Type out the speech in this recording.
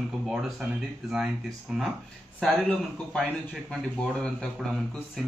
మనకు బార్డర్స్ అనేది డిజైన్ తీసుకున్నాం. శారీలో మనకు పైన వచ్చేటువంటి బార్డర్ అంతా కూడా మనకు.